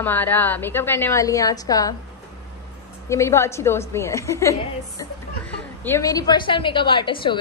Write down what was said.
हमारा मेकअप करने वाली है आज का। ये मेरी बहुत अच्छी दोस्त भी हैं। Yes. ये मेरी personal makeup artist हो।